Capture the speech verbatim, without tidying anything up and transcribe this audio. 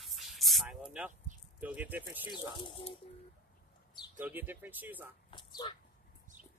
Milo, no. Go get different shoes on. Go get different shoes on.